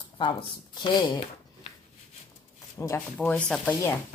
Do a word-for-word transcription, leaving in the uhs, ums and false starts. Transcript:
If I was a kid. And got the boys up, but yeah.